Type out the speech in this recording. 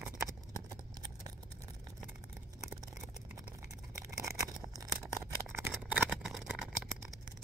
(no speech)